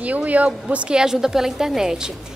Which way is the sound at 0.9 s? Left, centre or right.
Centre.